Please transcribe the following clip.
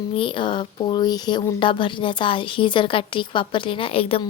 मी पोळी हे हुंडा भरण्याचा ही जर का ट्रिक वापरली ना, एकदम.